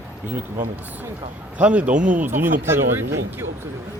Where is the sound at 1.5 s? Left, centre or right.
Right.